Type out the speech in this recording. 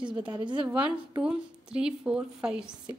चीज़ बता रहे हैं, जैसे 1 2 3 4 5 6।